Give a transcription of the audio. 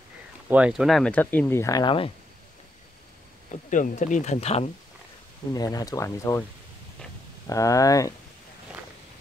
Ui, chỗ này mà chất in thì hại lắm ấy. Bức tường chất in thần thánh. Nhà nào chụp ảnh thì thôi. Đấy.